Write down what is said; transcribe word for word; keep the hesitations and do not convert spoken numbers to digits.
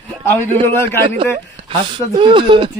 আমি রুবেল ভাইয়ের কাহিনীতে হাসতে যাচ্ছি।